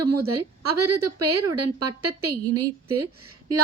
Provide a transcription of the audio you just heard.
முதல் அவரது பெயருடன் பட்டத்தை இணைத்து.